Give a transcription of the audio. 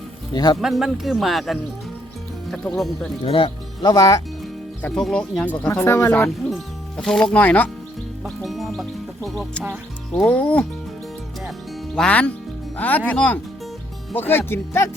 นี่ครับ มันคือมากันกระทกลงตัวนี้ เดี๋ยวนะแล้วว่ากระทกโลกอิหยังก็กระทกโลกอีสานกระทกโลกน้อยเนาะ บักผมว่าบักกระทกลกปลา โอ้ แซ่บ หวานพี่น้องบ่เคยกินจัก